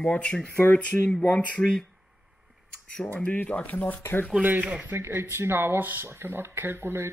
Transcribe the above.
Watching 13, 1, 3. So I cannot calculate, I think 18 hours. I cannot calculate.